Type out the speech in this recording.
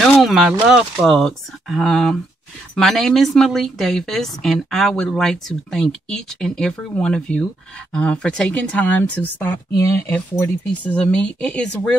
My love bugs. My name is Melique Davis, and I would like to thank each and every one of you for taking time to stop in at 40 Pieces of Me. It is really